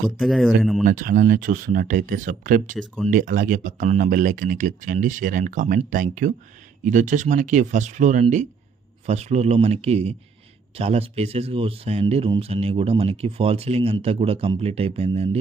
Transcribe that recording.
కొత్తగా ఎవరైనా మన ఛానల్ని చూస్తున్నట్టయితే సబ్స్క్రైబ్ చేసుకోండి. అలాగే పక్కనున్న బెల్ ఐకాన్ని క్లిక్ చేయండి. Share and comment. Thank you. ఇది వచ్చేసి మనకి ఫస్ట్ ఫ్లోర్ అండి. ఫస్ట్ ఫ్లోర్లో మనకి చాలా స్పేసెస్గా వస్తాయండి రూమ్స్ అన్నీ కూడా. మనకి ఫాల్ సీలింగ్ అంతా కూడా కంప్లీట్ అయిపోయిందండి.